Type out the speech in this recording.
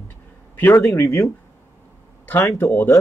Periodic review, time to order.